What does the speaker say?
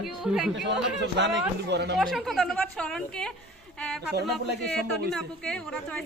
Thank you. অসংখ্য ধন্যবাদ শরণকে, ফাতেমা আপুকে, তনিমা আপুকে, ওরা চয়েস।